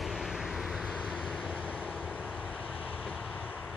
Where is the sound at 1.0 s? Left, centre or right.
Right.